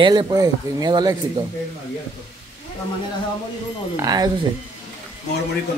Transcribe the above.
L, pues, sin miedo al éxito. De todas maneras se va a morir uno. Ah, eso sí. Mejor morir con